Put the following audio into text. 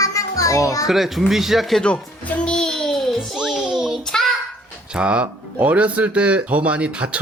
하는 거예요. 그래, 준비 시작해줘. 준비 시작. 자, 어렸을 때 더 많이 다쳤.